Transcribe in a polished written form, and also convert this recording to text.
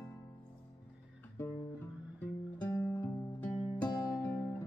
(no speech)